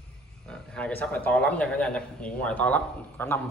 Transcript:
Hai cái sóc này to lắm nha cả nhà nha, hiện ngoài to lắm, có 5.